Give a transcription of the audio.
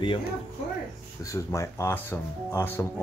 Video. Yeah, of course. This is my awesome, awesome.